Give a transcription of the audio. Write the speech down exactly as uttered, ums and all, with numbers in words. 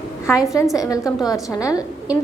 Hi friends, welcome to our channel. இந்த